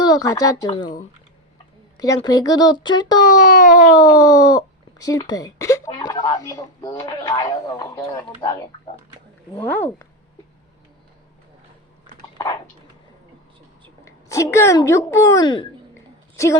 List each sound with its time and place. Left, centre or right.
0.0 s speech: centre
2.0 s speech: centre
3.4 s a sound: left
3.9 s speech: centre
14.0 s a woman's voice: centre